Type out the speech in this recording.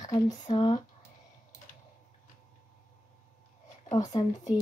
Comme ça. Oh, ça me fait